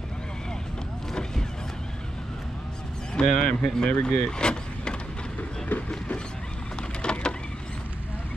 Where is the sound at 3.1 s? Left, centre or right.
Left.